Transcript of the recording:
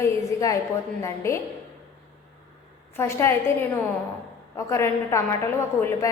ఈజీగా అయిపోతుందండి. ఫస్ట్ అయితే నేను ఒక 2 టమాటాలు, ఒక ఉల్లిపాయ.